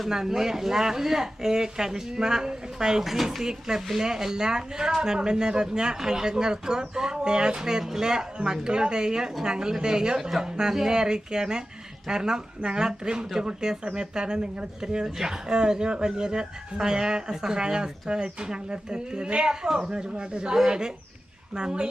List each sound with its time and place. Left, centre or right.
0.1 s speech: centre
10.2 s speech: centre; by 19.5 s right
19.6 s speech: centre
19.9 s speech: right